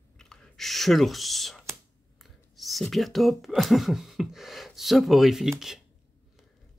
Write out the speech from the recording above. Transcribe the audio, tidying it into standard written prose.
Chelours. Sepiatop. Soporifique.